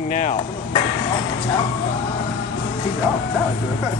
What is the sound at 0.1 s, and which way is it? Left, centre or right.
Speech, left.